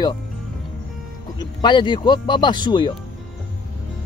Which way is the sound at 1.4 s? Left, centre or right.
Centre.